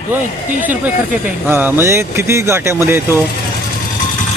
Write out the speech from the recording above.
200-300 रुपये खर्च येते. हा, म्हणजे किती घाट्यामध्ये येतो?